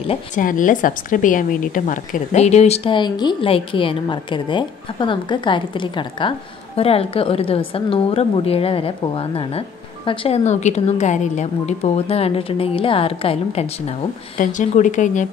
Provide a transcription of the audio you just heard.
Channel subscribe ചെയ്യാൻ വേണ്ടിയിട്ട് മറക്കരുത്. വീഡിയോ ഇഷ്ടമായെങ്കിൽ ലൈക്ക് ചെയ്യാനും മറക്കരുത്. അപ്പോൾ നമുക്ക് കാര്യത്തിലേക്ക് കടക്കാം. ഒരാൾക്ക് ഒരു ദിവസം 100 മുടിയിഴ വരെ പോകാമെന്നാണ്. പക്ഷേ അത് നോക്കിയിട്ടൊന്നും കാര്യമില്ല. മുടി പോകുന്ന കണ്ടിട്ടുണ്ടെങ്കിൽ ആർക്കായാലും ടെൻഷനാവും. ടെൻഷൻ കൂടിക്കഴിഞ്ഞാൽ